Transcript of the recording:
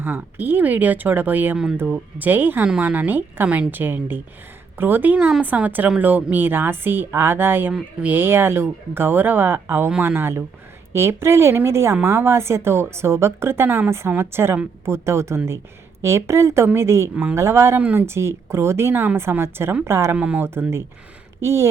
ఈ వీడియో చూడబోయే ముందు జై హనుమాన్ అని కమెంట్ చేయండి. క్రోధీనామ సంవత్సరంలో మీ రాశి, ఆదాయం, వ్యయాలు, గౌరవ అవమానాలు. ఏప్రిల్ 8 అమావాస్యతో శోభకృన్నామ సంవత్సరం పూర్తవుతుంది. ఏప్రిల్ 9 మంగళవారం నుంచి క్రోధీనామ సంవత్సరం ప్రారంభమవుతుంది. ఈ